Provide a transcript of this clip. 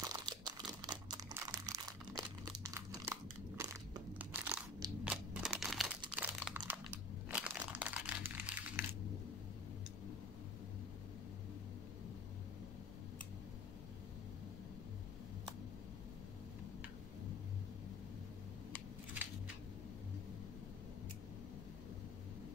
(no speech)